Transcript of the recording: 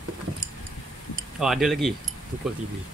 Oh, ada lagi Tukul TV.